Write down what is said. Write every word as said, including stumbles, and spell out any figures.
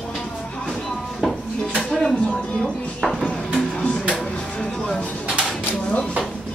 촬영 한번 갈게요. 좋아요. 좋아요.